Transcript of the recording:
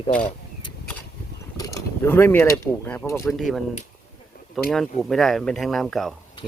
ก็ ไม่มีอะไรปลูกนะเพราะว่าพื้นที่มัน ตรงนี้มันปลูกไม่ได้มันเป็นแท้งน้ำเก่า